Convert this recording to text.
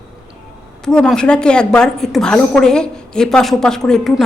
পুরো মাংসটাকে একবার একটু ভালো করে এপাশ ওপাশ করে একটু।